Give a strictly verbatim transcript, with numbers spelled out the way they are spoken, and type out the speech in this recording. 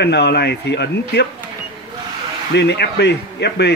N này thì ấn tiếp lên ép pê, ép pê.